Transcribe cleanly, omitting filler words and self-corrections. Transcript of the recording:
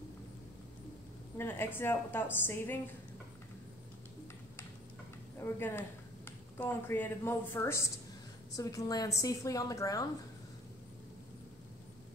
We're going to exit out without saving. And we're going to go on creative mode first so we can land safely on the ground.